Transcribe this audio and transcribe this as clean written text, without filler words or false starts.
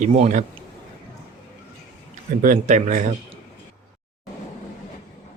สีม่วงนะครับ เพื่อนๆเต็มเลยครับ